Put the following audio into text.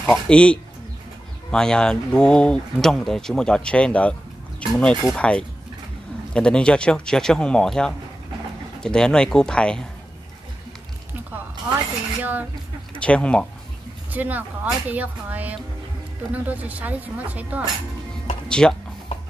Họ ý mà nhà lu trong để chỉ một trò chơi đó chỉ muốn nuôi cú phai cho nên cho chơi không mỏ theo cho nên nuôi cú phai. Có thì do chơi không mỏ. Chứ nó có thì do khỏi tụi nó đâu chỉ sao đi chúng nó chơi to. Chưa.